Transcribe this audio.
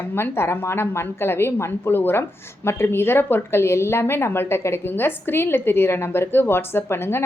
செம்மண், தரமான மண் கலவை, மண்புழு உரம் மற்றும் இதர பொருட்கள் எல்லாமே நம்மள்கிட்ட கிடைக்குங்க. ஸ்க்ரீனில் தெரிகிற நம்பருக்கு வாட்ஸ்அப் பண்ணுங்கள்.